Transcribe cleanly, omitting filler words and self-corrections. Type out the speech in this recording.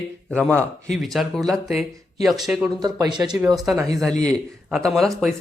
रमा ही विचार करू लागते की अक्षयकडून तर पैशाची व्यवस्था नाही झाली आहे, आता मलाच पैसे.